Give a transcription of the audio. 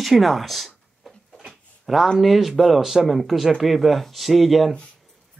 Csinálsz? Rám néz, bele a szemem közepébe, szégyen.